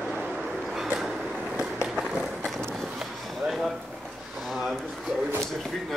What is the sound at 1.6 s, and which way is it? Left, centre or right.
Run, centre.